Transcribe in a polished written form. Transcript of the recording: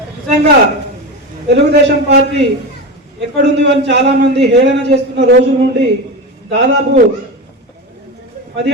నిజంగా తెలుగుదేశం పార్టీ ఎక్కడుంది అని చాలామంది హేళన చేస్తున్న రోజుల నుండి దాదాపు.